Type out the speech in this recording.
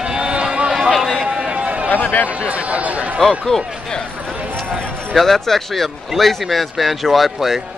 I play banjo too. I play five string. Oh, cool. Yeah. Yeah, that's actually a lazy man's banjo I play.